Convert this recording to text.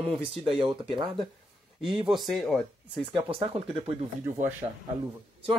Mão vestida e a outra pelada. E você, ó, vocês querem apostar quanto que depois do vídeo eu vou achar a luva? Se eu